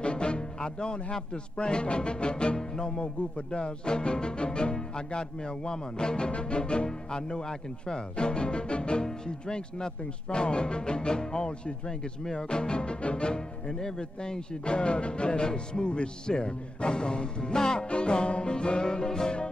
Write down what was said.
I don't have to sprinkle no more goofer dust. I got me a woman I know I can trust. She drinks nothing strong, all she drinks is milk. And everything she does is as smooth as silk. I'm going to knock on wood.